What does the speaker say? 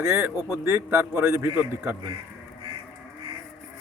আগে ওপর দিক, তারপরে যে ভিতর দিক কাটবেন।